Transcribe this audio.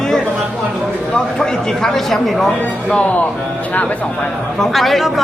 เราชกอีกกี่ครั้งได้แชมป์นี่น้อง ก็ชนะไปสองไฟต์ครับ สองไฟต์ อันนี้รอบ